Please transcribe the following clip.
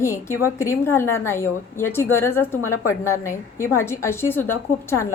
किंवा क्रीम घालणार नाही आहोत, याची गरजच तुम्हाला पडणार नाही. ही भाजी अशी सुद्धा खूप छान.